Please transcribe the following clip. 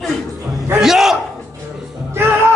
Yup.